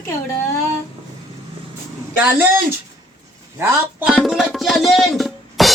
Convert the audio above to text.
केवढं? चॅलेंज, ह्या पांडूला चॅलेंज.